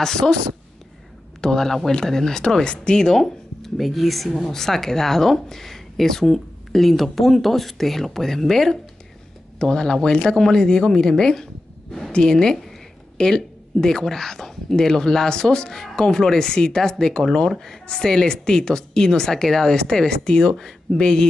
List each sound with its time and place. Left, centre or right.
0.0 s speech: centre
1.4 s speech: centre
3.0 s speech: centre
9.6 s a woman's voice: centre